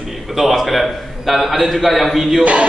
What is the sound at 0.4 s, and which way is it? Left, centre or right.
A man's voice, centre.